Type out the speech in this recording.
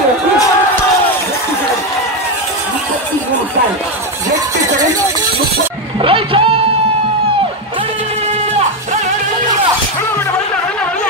8 second.